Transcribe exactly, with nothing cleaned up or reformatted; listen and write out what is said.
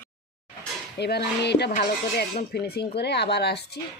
এবার আমি এটা ভালো করে একদম ফিনিশিং করে আবার আসছি।